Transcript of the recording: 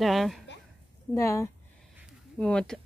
Да, да. Вот.